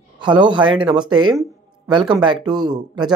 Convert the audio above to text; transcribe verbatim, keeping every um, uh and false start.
Hello hi అండి, నమస్తే. Welcome back to Raza.